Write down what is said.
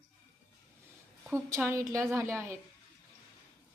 खूप छान इडल्या झाल्या आहेत.